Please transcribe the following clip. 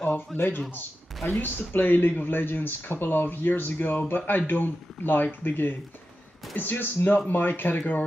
Of Legends. I used to play League of Legends a couple of years ago, but I don't like the game. It's just not my category.